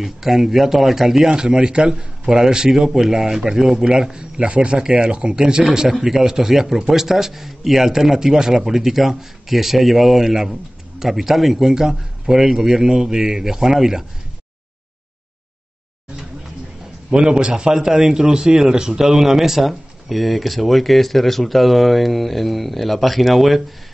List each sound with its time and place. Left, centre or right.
0.0 s a man's voice: centre
1.3 s a man's voice: right
17.1 s a man's voice: right; by 23.6 s centre